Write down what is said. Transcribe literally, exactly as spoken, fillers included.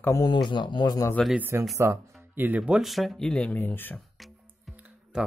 Кому нужно, можно залить свинца или больше, или меньше. Так.